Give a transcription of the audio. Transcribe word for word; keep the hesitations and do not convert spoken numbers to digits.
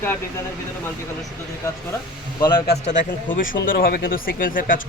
ডিজাইনের ভিতরে multi colour সুতো দিয়ে কাজ করা। গলার কাজটা দেখেন, খুবই সুন্দরভাবে কিন্তু সিকোয়েন্সের কাজ।